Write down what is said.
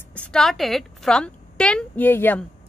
Started from 10 a.m.